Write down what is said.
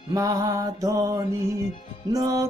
Ma doni no.